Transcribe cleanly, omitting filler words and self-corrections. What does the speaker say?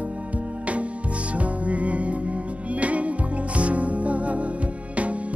Sa piling ko sinta.